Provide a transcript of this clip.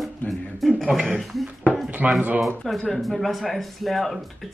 Nee, nee. Okay. Ich meine so. Leute, mein Wassereis ist leer und